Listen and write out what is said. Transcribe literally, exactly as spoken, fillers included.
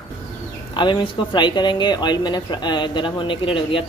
अब हम इसको फ्राई करेंगे। ऑयल मैंने गर्म होने के लिए रख दिया।